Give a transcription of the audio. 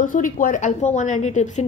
Also require alpha-1 antitrypsin.